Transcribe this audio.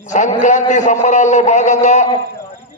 సంక్రాంతి సంబరాల్లో భాగంగా.